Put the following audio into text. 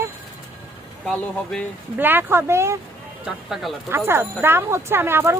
কালো হবে, ব্ল্যাক হবে, চারটা কালার। আচ্ছা, দাম হচ্ছে, আমি আবারও।